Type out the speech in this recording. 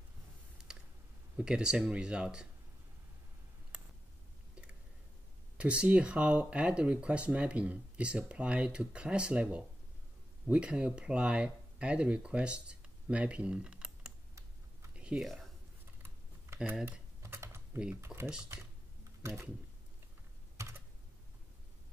We get the same result. To see how add request mapping is applied to class level, we can apply add request mapping here. Add request mapping.